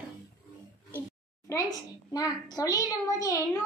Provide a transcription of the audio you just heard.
Friends, நான் சொல்லிடும்போது என்ன.